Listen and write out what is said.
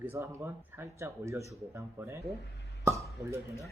여기서 한번 살짝 올려주고 다음번에 또 올려주면.